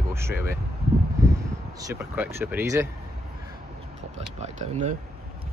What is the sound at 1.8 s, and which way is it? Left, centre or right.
Speech, centre.